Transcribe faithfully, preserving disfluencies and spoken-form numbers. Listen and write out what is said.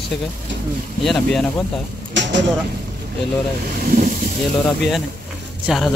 का? ये ना बियाणं कोणता? एलोरा. एलोरा आहे. एलोरा बियाणे चार हजार.